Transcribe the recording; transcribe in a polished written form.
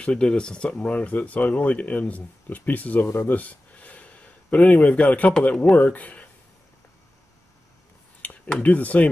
Actually did this and something wrong with it, so I've only got, and there's pieces of it on this. But anyway, I've got a couple that work and do the same.